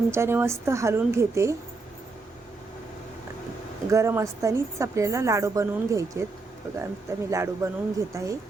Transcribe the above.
चमच्याने मस्त हलवून घेते. गरम असतानाच आपल्याला लाडू बनवून घ्यायचे. बघा, आता मी लाडू बनवून घेत आहे.